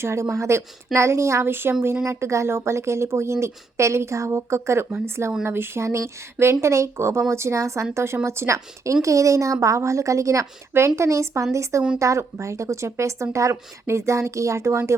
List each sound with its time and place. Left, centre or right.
0.0 s a woman's voice: right